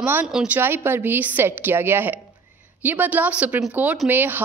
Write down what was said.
समान ऊंचाई पर भी सेट किया गया है। ये बदलाव सुप्रीम कोर्ट में।